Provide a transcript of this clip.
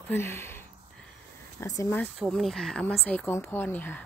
เพิ่นเอาสิมาสมนี่ค่ะ เอามาใส่กองพอนนี่ค่ะ